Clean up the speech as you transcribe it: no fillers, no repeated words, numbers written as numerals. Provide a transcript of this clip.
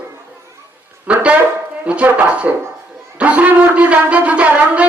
म्हणते हिचे 500. दुसरी मूर्ती सांगते, तिचा रंग.